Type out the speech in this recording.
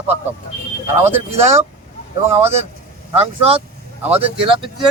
পারতাম না। আর আমাদের বিধায়ক এবং আমাদের সাংসদ, আমাদের জেলা প্রেসিডেন্ট।